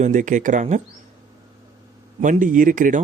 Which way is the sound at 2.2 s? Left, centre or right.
Right.